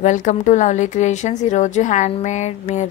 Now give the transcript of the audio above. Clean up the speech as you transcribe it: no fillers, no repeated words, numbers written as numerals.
Welcome to Lovely Creations. ఈరోజు handmade.